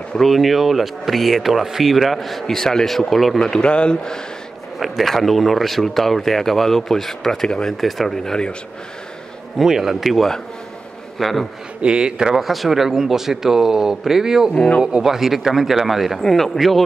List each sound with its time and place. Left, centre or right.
0.3 s speech: centre
4.7 s speech: centre
7.4 s a man's voice: centre
7.7 s speech: centre
8.2 s a man's voice: centre
9.6 s speech: centre
11.8 s speech: centre
12.4 s speech: centre